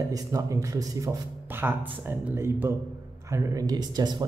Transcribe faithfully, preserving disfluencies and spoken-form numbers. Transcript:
That is not inclusive of parts and labor. hundred ringgit is just for